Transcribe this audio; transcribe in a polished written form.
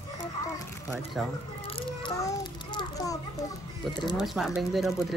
Pocong. Putrimu wis mak ping piro, Putri?